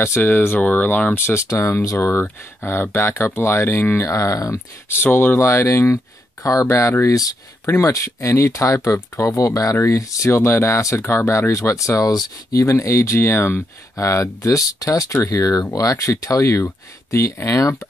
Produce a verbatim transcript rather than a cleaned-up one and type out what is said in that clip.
S's or alarm systems or uh, backup lighting, um, solar lighting, car batteries, pretty much any type of twelve volt battery, sealed lead acid car batteries, wet cells, even A G M. Uh, this tester here will actually tell you the amp